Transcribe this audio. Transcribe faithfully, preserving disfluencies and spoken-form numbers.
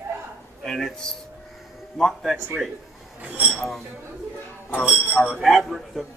And it's not that great. Um, our, our average, the,